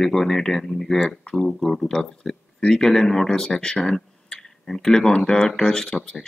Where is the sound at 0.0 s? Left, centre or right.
Centre.